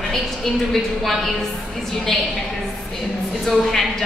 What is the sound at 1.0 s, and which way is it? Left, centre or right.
Speech, centre.